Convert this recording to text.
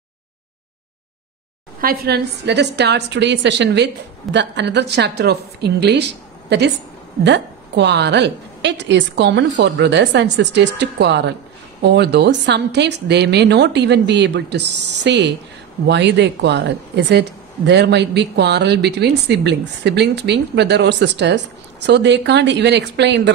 Hi friends, let us start today's session with the another chapter of English, that is The Quarrel. It is common for brothers and sisters to quarrel, although sometimes they may not even be able to say why they quarrel. Is it? There might be quarrel between siblings, siblings being brother or sisters, so they can't even explain the